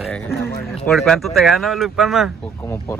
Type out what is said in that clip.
¿Por cuánto te gana, Luis Palma? Pues como por